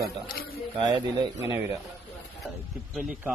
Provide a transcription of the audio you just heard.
കേട്ടോ. കായ ഇതിൽ ഇങ്ങനെ വരിക. തിപ്പല്ലി.